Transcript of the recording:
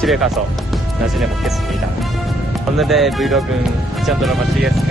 집에 가서 나중에 먹겠습니다. 오늘의 브이로그는 이 정도로 마치겠습니다.